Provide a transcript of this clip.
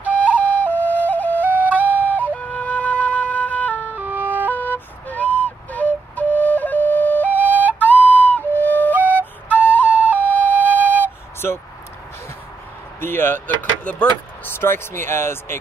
So the Burke strikes me as a